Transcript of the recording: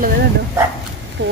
കണ്ടോ?